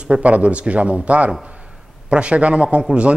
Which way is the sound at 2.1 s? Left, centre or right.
Right.